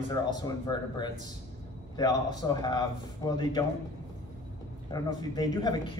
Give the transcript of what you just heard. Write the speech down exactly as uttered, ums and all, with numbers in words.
They're also invertebrates. They also have, well, they don't, I don't know if you, they do have a